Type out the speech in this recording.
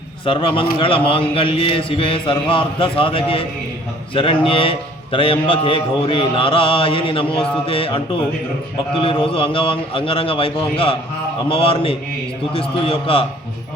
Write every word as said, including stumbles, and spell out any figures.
సర్వమంగళ మాంగళ్యే శివే సర్వార్థ సాధకే శరణ్యే త్రయంబకే గౌరీ నారాయణి నమోస్తుతే అంటూ భక్తులు ఈరోజు అంగ అంగరంగ వైభవంగా అమ్మవారిని స్తుతిస్తూ ఈ యొక్క.